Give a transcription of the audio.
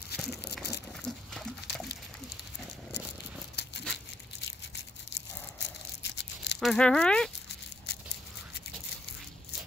Alright.